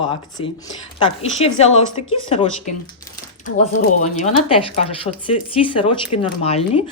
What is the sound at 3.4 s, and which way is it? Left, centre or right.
Speech, left.